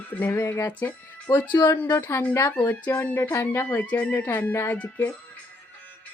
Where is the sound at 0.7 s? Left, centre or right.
Left.